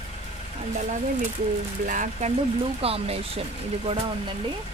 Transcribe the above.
And అలాగే మీకు black and blue combination ఇది కూడా ఉందండి.